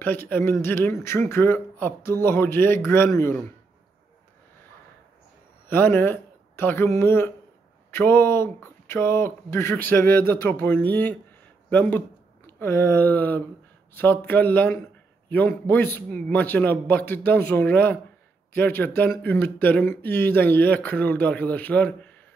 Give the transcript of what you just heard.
Pek emin değilim. Çünkü Abdullah Hoca'ya güvenmiyorum. Yani takımı çok çok düşük seviyede top oynuyor. Ben bu St. Gallen Young Boys maçına baktıktan sonra gerçekten ümitlerim iyiden iyiye kırıldı arkadaşlar.